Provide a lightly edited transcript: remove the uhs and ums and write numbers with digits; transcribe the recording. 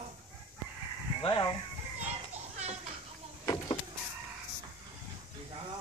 Phải không?